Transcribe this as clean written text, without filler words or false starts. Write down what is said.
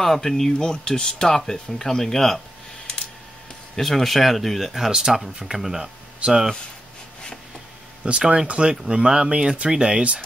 Prompt and you want to stop it from coming up. This is going to show you how to do that, how to stop it from coming up. So let's go ahead and click remind me in 3 days.